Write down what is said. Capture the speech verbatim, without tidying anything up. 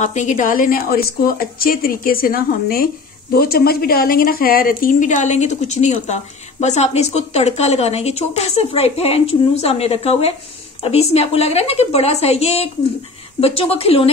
आपने ये डाल लेना है और इसको अच्छे तरीके से ना हमने दो चम्मच भी डालेंगे ना, खैर है, तीन भी डालेंगे तो कुछ नहीं होता। बस आपने इसको तड़का लगाना है। ये छोटा सा फ्राई पैन चुन्नू सामने रखा हुआ है। अभी इसमें आपको लग रहा है ना कि बड़ा सा है, ये एक बच्चों का खिलौने।